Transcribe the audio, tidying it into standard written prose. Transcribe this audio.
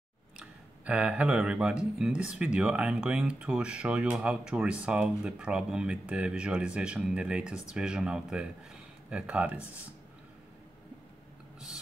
Hello everybody, in this video I'm going to show you how to resolve the problem with the visualization in the latest version of the CODESYS.